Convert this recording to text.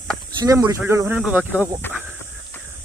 시냇물이 졸졸 흐르는 것 같기도 하고.